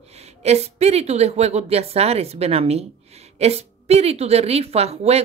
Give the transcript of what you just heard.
Espíritu de juegos de azares, ven a mí. Espíritu de rifa, juego.